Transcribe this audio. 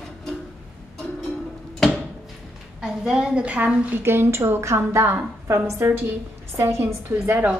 And then the time begins to count down from 30 seconds to 0.